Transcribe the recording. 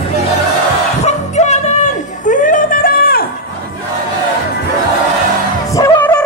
황교안은 물러나라! 세월호.